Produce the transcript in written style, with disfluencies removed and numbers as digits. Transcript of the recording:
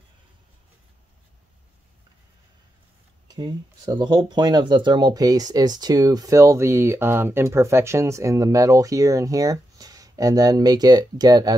Okay, so the whole point of the thermal paste is to fill the imperfections in the metal here and here, and then make it get